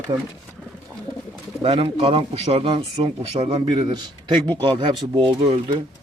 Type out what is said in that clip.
Zaten benim kalan kuşlardan, son kuşlardan biridir. Tek bu kaldı. Hepsi boğuldu, öldü.